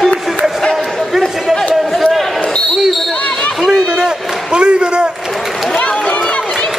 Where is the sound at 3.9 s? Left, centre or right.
Centre.